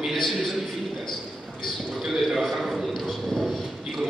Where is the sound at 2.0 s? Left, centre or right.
Centre.